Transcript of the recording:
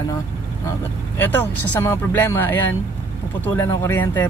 Ano. No, but eto, isa sa mga problema, ayan, puputulan ng kuryente.